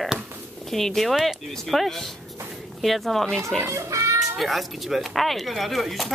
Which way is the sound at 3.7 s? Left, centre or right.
Right.